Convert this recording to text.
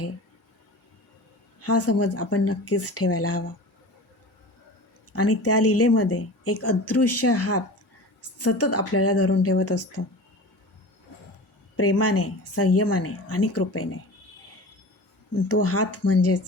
हा समज आपण नक्कीच ठेवायला हवा. आणि त्या लीलेमध्ये एक अदृश्य हात सतत आपल्याला धरून ठेवत असतो, प्रेमाने, संयमाने आणि कृपेने. तो हात म्हणजेच.